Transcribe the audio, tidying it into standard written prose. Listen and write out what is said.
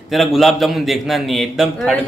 तेरा गुलाब जामुन देखना नहीं है, एकदम थर्ड।